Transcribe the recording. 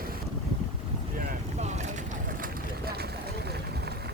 Yeah.